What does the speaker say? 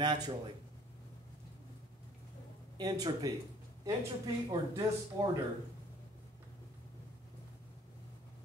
Naturally. Entropy. Entropy or disorder.